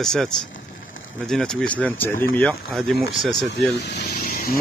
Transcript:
مؤسسات مدينة ويسلان التعليمية، هذه مؤسسة ديال.